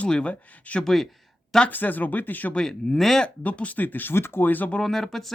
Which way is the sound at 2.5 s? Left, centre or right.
Centre.